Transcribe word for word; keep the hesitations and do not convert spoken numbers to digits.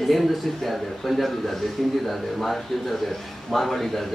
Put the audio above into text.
Name the six they are there, Punjabis are there, Sindhis are there, Maharashtrians are there, Marwadis are there.